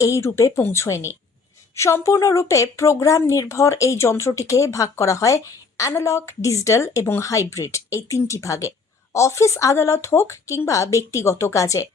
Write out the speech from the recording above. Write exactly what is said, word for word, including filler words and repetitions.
এই রূপে পৌঁছয়নি। সম্পূর্ণরূপে প্রোগ্রাম নির্ভর এই যন্ত্রটিকে ভাগ করা হয় অ্যানালগ, ডিজিটাল এবং হাইব্রিড, এই তিনটি ভাগে। অফিস আদালত হোক কিংবা ব্যক্তিগত কাজে।